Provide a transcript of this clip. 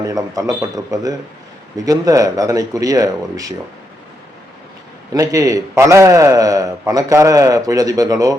மாநிலம் தள்ளப்பட்டிருப்பது மிகுந்த வேதனைக்குரிய ஒரு விஷயம். இன்னைக்கு பல பணக்கார தொழிலதிபர்களோ